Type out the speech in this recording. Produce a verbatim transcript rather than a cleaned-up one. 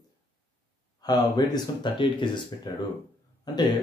Wait తీసుకుని thirty eight kgs పెట్టాడు. అంటే.